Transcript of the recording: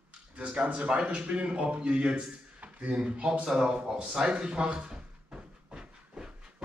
Das Ganze weiterspinnen, ob ihr jetzt den Hopserlauf auch seitlich macht.